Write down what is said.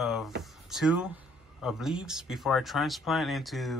Of 2 of leaves before I transplant into